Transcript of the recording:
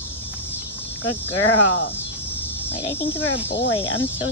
Good girl. Why did I think you were a boy? I'm so